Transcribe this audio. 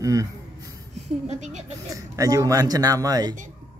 អាយុប៉ុន្មានឆ្នាំហើយ?